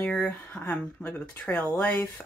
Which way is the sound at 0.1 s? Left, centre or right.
Left.